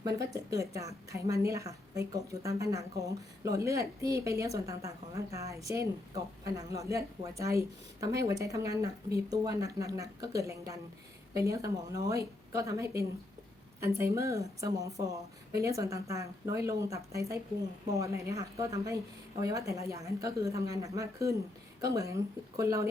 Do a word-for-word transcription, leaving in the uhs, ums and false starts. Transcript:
มันก็จะเกิดจากไขมันนี่แหละค่ะ ไปเกาะอยู่ตามผนังของหลอดเลือดที่ไปเลี้ยงส่วนต่างๆของร่างกาย เช่น เกาะผนังหลอดเลือดหัวใจทำให้หัวใจทำงานหนักบีบตัวหนักหนักหนักก็เกิดแรงดัน ไปเลี้ยงสมองน้อย ก็ทำให้เป็น อัลไซเมอร์ สมองฝ่อไปเลี้ยงส่วนต่างๆ น้อยลงตับไตไส้พุงปอดอะไรเนี่ยค่ะ ก็ทำให้อวัยวะแต่ละอย่างนั้นก็คือทำงานหนักมากขึ้น ก็เหมือนคนเรา